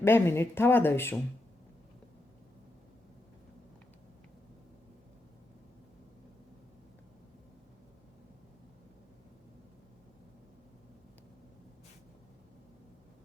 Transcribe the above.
2 minute થવા દઈશું.